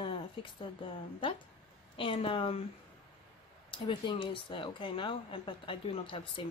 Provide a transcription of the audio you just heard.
Fixed that, and everything is okay now, but I do not have